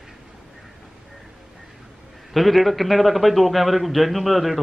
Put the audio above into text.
فیر وی ریٹ کنے کو تک بائی دو کیمرے، کوئی جینوئن ریٹ؟